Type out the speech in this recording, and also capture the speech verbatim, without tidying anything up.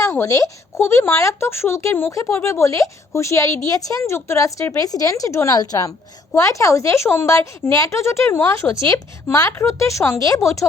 হলে খুবই মারাত্মক শুল্কের মুখে পড়বে বলে হুঁশিয়ারি দিয়েছেন যুক্তরাষ্ট্রের president Donald Trump. White হাউসে সোমবার ন্যাটো জোটের মহাসচিব মার্ক রুত্তের সঙ্গে বৈঠক।